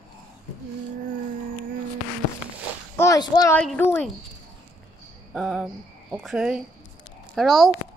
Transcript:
Guys, what are you doing? Okay. Hello?